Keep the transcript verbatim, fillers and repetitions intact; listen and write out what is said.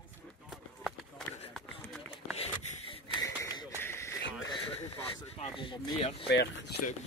Een paar dollar meer per stuk.